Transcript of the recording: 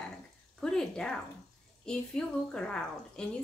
Put it down. If you look around and you